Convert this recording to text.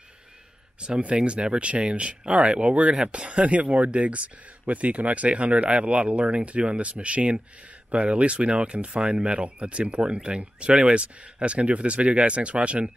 Some things never change. All right, well, we're going to have plenty of more digs with the Equinox 800. I have a lot of learning to do on this machine, but at least we know it can find metal. That's the important thing. So anyways, that's going to do it for this video, guys. Thanks for watching.